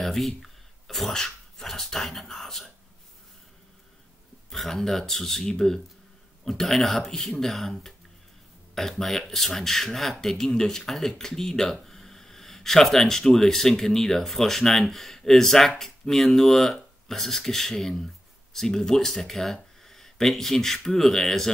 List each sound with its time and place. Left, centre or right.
0.0 s speech: centre
4.5 s speech: centre